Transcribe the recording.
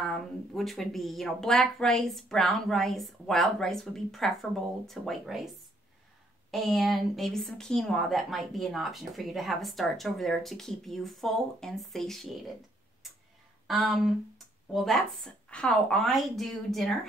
which would be, you know, black rice, brown rice, wild rice would be preferable to white rice. And maybe some quinoa, that might be an option for you to have a starch over there to keep you full and satiated. Well, that's how I do dinner.